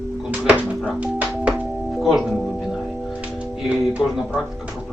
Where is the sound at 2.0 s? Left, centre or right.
Centre.